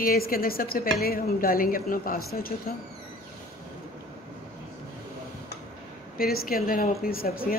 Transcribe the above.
ये इसके अंदर सबसे पहले हम डालेंगे अपना पास्ता जो था, फिर इसके अंदर हम अपनी सब्जियां।